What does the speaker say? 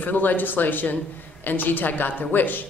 For the legislation, and GETAC got their wish.